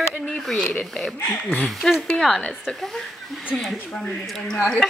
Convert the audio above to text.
Inebriated, babe. Just be honest, okay? Too much rum in this eggnog.